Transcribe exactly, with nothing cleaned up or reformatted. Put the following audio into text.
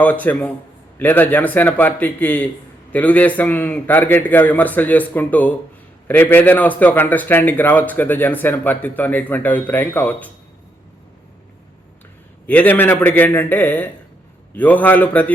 కావచ్చేమో, లేదా జనసేన పార్టీకి తెలుగుదేశం టార్గెట్గా విమర్శలు చేసుకుంటూ రేపు ఏదైనా వస్తే ఒక అండర్స్టాండింగ్ రావచ్చు కదా జనసేన పార్టీతో అనేటువంటి అభిప్రాయం కావచ్చు. ఏదేమైనప్పటికీ ఏంటంటే వ్యూహాలు ప్రతి.